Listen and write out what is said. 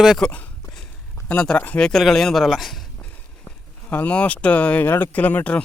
ಬೇಕು ಅನ್ನೋ ಥರ ವೆಹಿಕಲ್ಗಳೇನು ಬರೋಲ್ಲ. Almost 2 kilometre.